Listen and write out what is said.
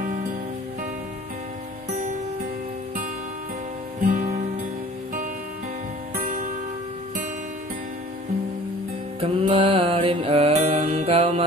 Kemarin engkau.